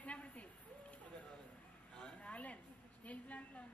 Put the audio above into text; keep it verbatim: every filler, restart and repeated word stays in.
రాలేదు, స్టీల్ ప్లాంట్లో.